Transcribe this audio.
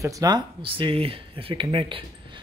If it's not, we'll see if it can make